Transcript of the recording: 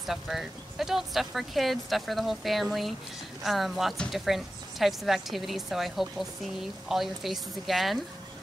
Stuff for adults, stuff for kids, stuff for the whole family, lots of different types of activities, so I hope we'll see all your faces again.